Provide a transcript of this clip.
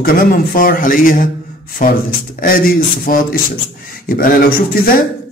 وكمان من far هلاقيها farthest. ادي الصفات الشاذة. يبقى أنا لو شفت the.